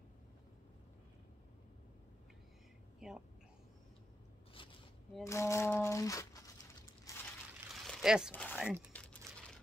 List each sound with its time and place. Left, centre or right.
3.0 s a sound: centre
4.6 s zipper: left
5.2 s crumpling: centre
7.8 s a sound: centre
8.3 s speech: centre
8.9 s crumpling: centre